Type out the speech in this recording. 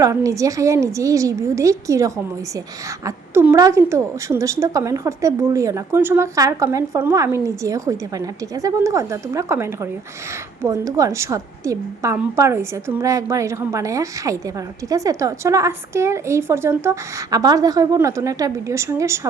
নিজে খাইয়া নিজেই রিভিউ দিই কীরকম হয়েছে। আর তোমরাও কিন্তু সুন্দর সুন্দর কমেন্ট করতে ভুলিও না। কোন সময় কার কমেন্ট পড়বো আমি নিজেও হইতে পারি না, ঠিক আছে বন্ধুগণ? তো তোমরা কমেন্ট করিও। বন্ধুগণ, সত্যি বাম্পার হয়েছে, তোমরা একবার এরকম বানাইয়া খাইতে পারো, ঠিক আছে? তো চলো আজকের এই পর্যন্ত, আবার দেখা হইব নতুন একটা ভিডিওর সঙ্গে। সব।